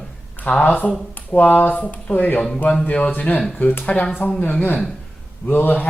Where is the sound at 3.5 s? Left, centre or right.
Left.